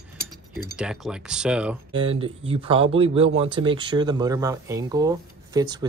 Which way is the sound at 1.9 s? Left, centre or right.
Centre.